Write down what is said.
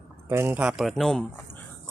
เป็นผ่าเปิดนุ่ม